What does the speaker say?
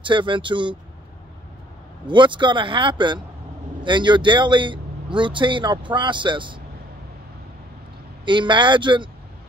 Into what's going to happen in your daily routine or process. Imagine.